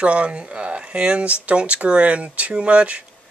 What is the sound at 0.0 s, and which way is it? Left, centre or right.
Speech, right.